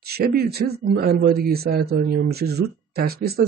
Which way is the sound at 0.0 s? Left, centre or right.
Right.